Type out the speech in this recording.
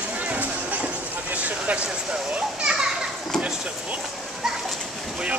A wiesz, czemu tak się stało? Wiesz czemu? Bo ja